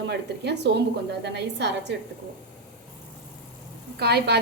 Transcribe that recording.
எடுத்திருக்கேன், சோம்பு கொஞ்சம், அதை நைஸாக அரைச்சி எடுத்துக்குவோம். காய் பாதி.